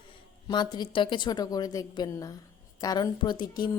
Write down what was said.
মাতৃত্বকে ছোট করে দেখবেন না, কারণ প্রতিটি।